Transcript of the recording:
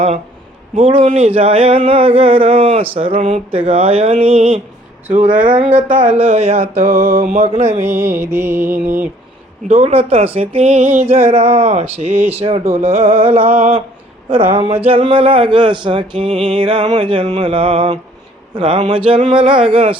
बुडून जाय नगर सरनृत्य गायनी, सुररंग तालयात मग्न मेदिनी. डोलत ती जरा शेष डोलला, राम जन्मला ग सखी राम जन्मला, राम जन्मला ग.